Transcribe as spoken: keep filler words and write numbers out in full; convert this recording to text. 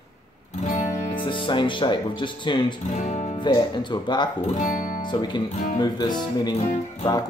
It's the same shape. We've just turned that into a bar chord, so we can move this many bar